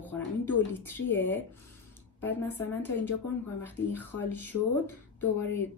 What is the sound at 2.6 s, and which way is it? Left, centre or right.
A woman's voice, centre.